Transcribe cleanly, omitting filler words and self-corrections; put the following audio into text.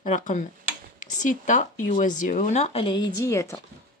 رقم 6 يوزعون العيدية.